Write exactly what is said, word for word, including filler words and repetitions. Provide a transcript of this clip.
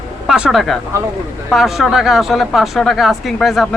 পাঁচশো টাকা। ভালো গরু। পাঁচশো টাকা, আসলে পাঁচশো টাকা আস্কিং প্রাইস। আপনার।